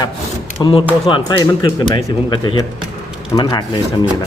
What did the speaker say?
สมมุติบ่ซ้อนไฟมันทึบขึ้นไปสิผมก็จะเฮ็ดให้มันหักเลยส่ำนี้ล่ะ